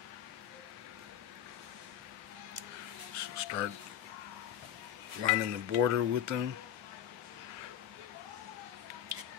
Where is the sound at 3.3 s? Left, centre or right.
Right.